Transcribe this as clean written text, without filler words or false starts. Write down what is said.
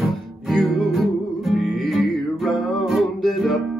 You'll be rounded up.